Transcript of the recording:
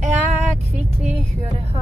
Er Kvickly Hyrdehøj.